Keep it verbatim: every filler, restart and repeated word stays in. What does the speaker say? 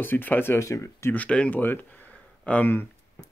Aussieht, falls ihr euch die bestellen wollt. Ähm,